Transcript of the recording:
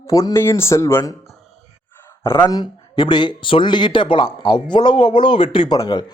Ponniyin Selvan, run, இப்படி சொல்லிக்கிட்டே போகலாம். அவ்வளவு அவ்வளவு வெற்றி படங்கள்.